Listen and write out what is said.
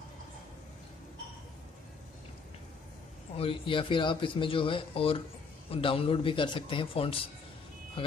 और या फिर आप इसमें जो है और डाउनलोड भी कर सकते हैं फ़ॉन्ट्स। अगर।